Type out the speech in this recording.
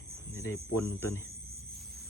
นี่ได้ป่นตัวนี้